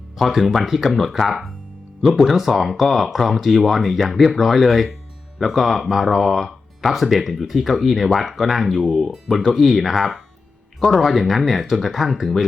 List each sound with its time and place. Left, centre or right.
0.2 s speech: centre
8.7 s speech: centre
9.2 s speech: centre